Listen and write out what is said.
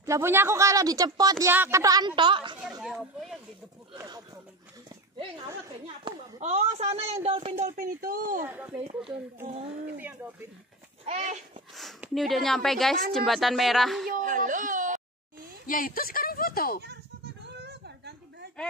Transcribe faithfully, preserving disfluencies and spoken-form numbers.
Lah punya aku kalau dicepot ya ketokan tok. Oh, sana yang dolphin-dolphin itu. Oh. Itu yang dolphin. Eh, ini udah nyampe guys, jembatan merah. Halo. Ya itu sekarang foto.